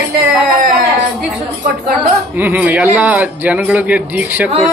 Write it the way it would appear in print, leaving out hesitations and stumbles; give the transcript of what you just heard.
ದೀಕ್ಷೆ ಕೊಟ್ಕೊಂಡು. ಹ್ಮ್ ಹ್ಮ್ ಎಲ್ಲ ಜನಗಳಿಗೆ ದೀಕ್ಷೆ.